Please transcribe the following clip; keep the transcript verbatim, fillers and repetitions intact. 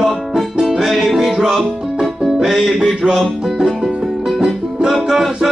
Baby drop, baby drop.